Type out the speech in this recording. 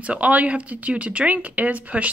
So all you have to do to drink is push.